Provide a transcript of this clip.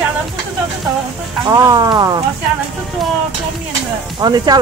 家人不是做这种这行的，我家人是做面的。哦，你家。